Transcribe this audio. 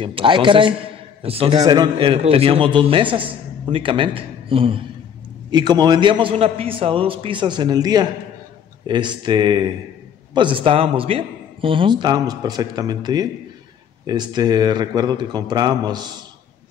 Ay, caray. Entonces teníamos dos mesas únicamente. Y como vendíamos una pizza o dos pizzas en el día, pues estábamos bien, estábamos perfectamente bien. Recuerdo que comprábamos